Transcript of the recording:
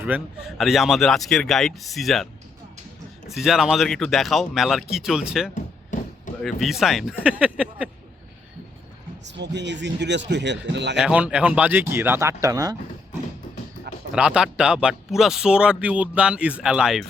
আসবেন। আর এই যে আমাদের আজকের guide caesar, caesar আমাদেরকে একটু দেখাও মেলার কি চলছে। V sign. Smoking is injurious to health, এটা লাগা। এখন এখন বাজে কি রাত 8টা না? রাত 8টা, বাট পুরা সোহরাওয়ার্দী উদ্যান is alive.